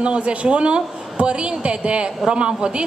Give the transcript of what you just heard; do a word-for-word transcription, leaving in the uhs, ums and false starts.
nouăzeci și unu, părinte de Roman Vodis.